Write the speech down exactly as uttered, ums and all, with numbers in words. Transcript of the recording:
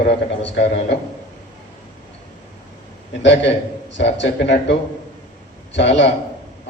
పూర్వక నమస్కారాలు. ఇందాకే సార్ చెప్పినట్టు చాలా.